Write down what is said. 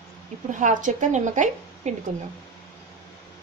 ఇప్పుడు హాఫ్ చెక్క నిమ్మకాయ పిండుకుందాం.